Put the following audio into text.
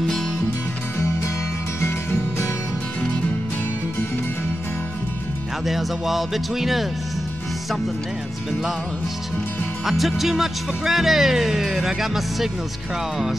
Now there's a wall between us, something that's been lost. I took too much for granted, I got my signals crossed.